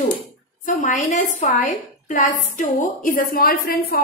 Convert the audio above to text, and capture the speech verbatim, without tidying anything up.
So minus five plus two is a small friend form.